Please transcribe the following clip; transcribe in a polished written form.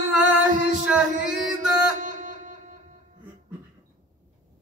بالله شهيدا.